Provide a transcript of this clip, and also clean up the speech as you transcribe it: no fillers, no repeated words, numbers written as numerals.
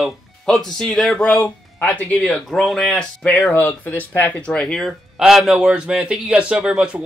Hope to see you there, bro. I have to give you a grown-ass bear hug for this package right here. I have no words, man. Thank you guys so very much for